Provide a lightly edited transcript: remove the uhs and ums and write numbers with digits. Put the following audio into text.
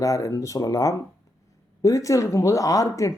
என்று சொல்லலாம். விருச்சிகத்தில் இருக்கும்போது 6க்கு